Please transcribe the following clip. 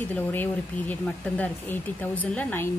இதில் ஒரே ஒரு பீரியட் மட்டும்தான் இருக்குது. 80,000இல் 9.